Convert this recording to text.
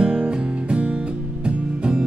(no speech)